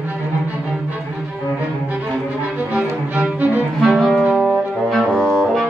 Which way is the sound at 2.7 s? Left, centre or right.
Right.